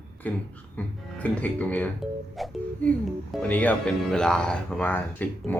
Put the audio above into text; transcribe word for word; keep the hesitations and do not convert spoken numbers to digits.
ขึ้น ขึ้นเทคตรงนี้นะ วันนี้ก็เป็นเวลาประมาณสิบโม